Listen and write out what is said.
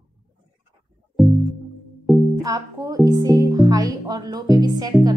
आपको इसे हाई और लो पे भी सेट करना।